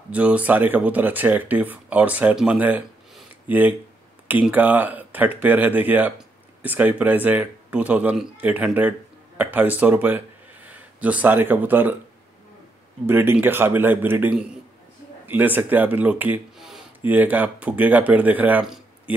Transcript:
जो सारे कबूतर अच्छे एक्टिव और सेहतमंद है। ये किंग का थर्ड पेयर है, देखिए आप, इसका भी प्राइस है 2800, 2800 रुपये। जो सारे कबूतर ब्रीडिंग के काबिल है, ब्रीडिंग ले सकते हैं आप इन लोग की। ये एक आप फुग्गे का पेड़ देख रहे हैं आप।